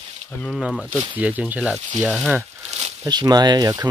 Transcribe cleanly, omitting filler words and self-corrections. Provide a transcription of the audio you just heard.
Hnub no mam tuaj txiav ces ntshe lam txiav ha. Tab sis mas yog kheev.